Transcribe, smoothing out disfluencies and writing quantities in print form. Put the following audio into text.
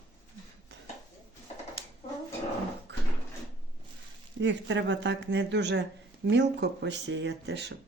Так. Їх треба так не дуже мілко посіяти, щоб